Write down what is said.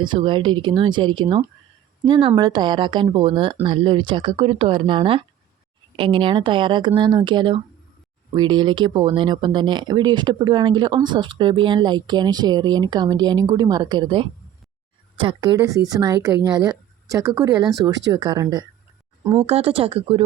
സുഖമായിട്ടിരിക്കുന്നു വിചാരിക്കുന്നു. ഇന്ന് നമ്മൾ തയ്യാറാക്കാൻ പോകുന്നത് നല്ലൊരു ചക്കക്കുരു തോരനാണ്. എങ്ങനെയാണ് തയ്യാറാക്കുന്നത് നോക്കിയാലോ. വീഡിയോയിലേക്ക് പോകുന്നതിനൊപ്പം തന്നെ വീഡിയോ ഇഷ്ടപ്പെടുവാണെങ്കിൽ ഒന്ന് സബ്സ്ക്രൈബ് ചെയ്യാൻ, ലൈക്ക് ചെയ്യാനും ഷെയർ ചെയ്യാനും കമൻറ്റ് ചെയ്യാനും കൂടി മറക്കരുതേ. ചക്കയുടെ സീസണായി കഴിഞ്ഞാൽ ചക്കക്കുരു എല്ലാം സൂക്ഷിച്ചു വെക്കാറുണ്ട്. മൂക്കാത്ത ചക്കക്കുരു.